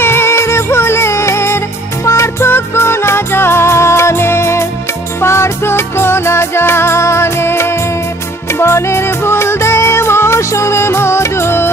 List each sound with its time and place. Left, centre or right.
0.0 s music: left